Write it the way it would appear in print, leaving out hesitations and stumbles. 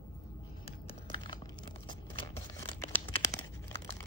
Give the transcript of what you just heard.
(no speech)